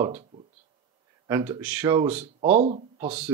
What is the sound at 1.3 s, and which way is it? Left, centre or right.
Speech, centre.